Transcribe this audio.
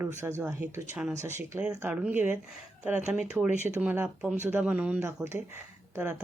डोसा जो आहे तो छान असा शेकला, काढून घेऊयात. तर आता मी थोडेसे तुम्हाला अप्पमसुद्धा बनवून दाखवते. तर आता.